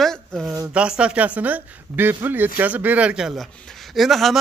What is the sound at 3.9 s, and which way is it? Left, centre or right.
Speech, centre.